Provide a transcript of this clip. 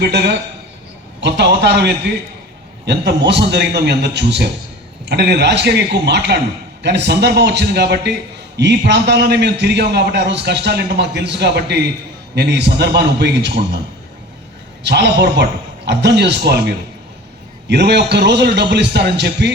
బిడ్డగా కొత్త అవతారం ఎత్తి ఎంత మోసం జరిగిందో మీ అందరు చూశారు. అంటే నేను రాజకీయంగా ఎక్కువ మాట్లాడను, కానీ సందర్భం వచ్చింది కాబట్టి, ఈ ప్రాంతాల్లోనే మేము తిరిగాం కాబట్టి, ఆ రోజు కష్టాలు ఏంటో మాకు తెలుసు కాబట్టి నేను ఈ సందర్భాన్ని ఉపయోగించుకుంటున్నాను. చాలా పొరపాటు, అర్థం చేసుకోవాలి మీరు. 21 రోజులు డబ్బులు ఇస్తారని చెప్పి.